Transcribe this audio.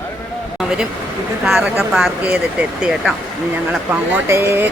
അവരും കാറൊക്കെ പാർക്ക് ചെയ്തിട്ട് എത്തി കേട്ടോ. ഇനി ഞങ്ങളപ്പോൾ അങ്ങോട്ടേക്ക്.